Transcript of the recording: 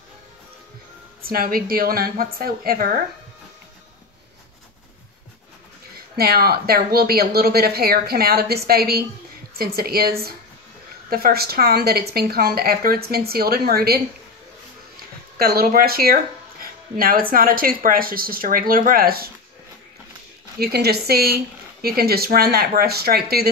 It's no big deal, none whatsoever. Now, there will be a little bit of hair come out of this baby since it is the first time that it's been combed after it's been sealed and rooted. Got a little brush here. No, it's not a toothbrush, it's just a regular brush. You can just see, you can just run that brush straight through the